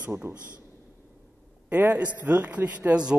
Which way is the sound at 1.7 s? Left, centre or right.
Right.